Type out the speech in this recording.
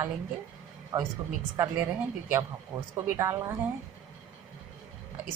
लेंगे और इसको मिक्स कर ले रहे हैं क्योंकि अब हमको इसको भी डालना है।